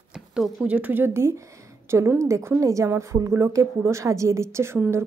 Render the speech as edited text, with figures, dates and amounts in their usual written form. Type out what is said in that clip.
তো পুজো টুজো দিই। চলুন দেখুন, এই যে আমার ফুলগুলোকে পুরো সাজিয়ে দিচ্ছে সুন্দর।